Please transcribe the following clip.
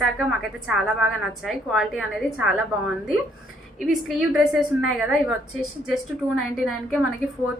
మాకైతే చాలా బాగా నచ్చాయి. క్వాలిటీ అనేది చాలా బాగుంది. ఇవి స్లీవ్ డ్రెస్సెస్ ఉన్నాయి కదా, ఇవి వచ్చేసి జస్ట్ 299కే మనకి 4.